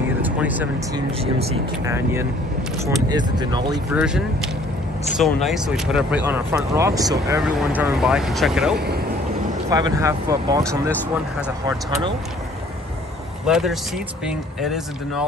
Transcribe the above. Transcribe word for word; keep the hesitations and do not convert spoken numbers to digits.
The twenty seventeen G M C Canyon. This one is the Denali version. So nice, so we put it up right on our front rock so everyone driving by can check it out. Five and a half foot box on this one, has a hard tonneau. Leather seats, being it is a Denali.